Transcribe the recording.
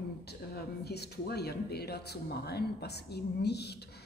Historienbilder zu malen, was ihm nicht